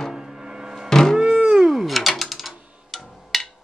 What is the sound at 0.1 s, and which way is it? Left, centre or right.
Music, centre.